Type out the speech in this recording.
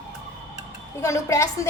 ఇదిగోండి ఇప్పుడు వేస్తుంది.